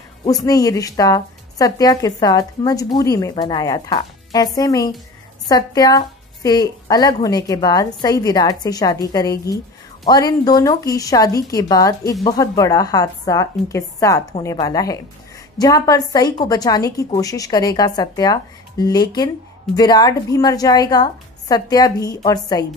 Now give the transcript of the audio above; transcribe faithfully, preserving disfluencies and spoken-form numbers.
उसने ये रिश्ता सत्या के साथ मजबूरी में बनाया था। ऐसे में सत्या से अलग होने के बाद सई विराट से शादी करेगी और इन दोनों की शादी के बाद एक बहुत बड़ा हादसा इनके साथ होने वाला है, जहां पर सई को बचाने की कोशिश करेगा सत्या, लेकिन विराट भी मर जाएगा, सत्या भी और सई भी।